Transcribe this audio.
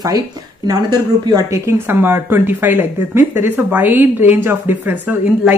5. In another group you are taking some 25, like that. Means there is a wide range of difference. So in like